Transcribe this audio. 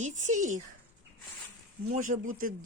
Їх може бути.